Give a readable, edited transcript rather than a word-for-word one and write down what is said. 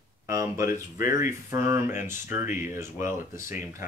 But it's very firm and sturdy as well at the same time.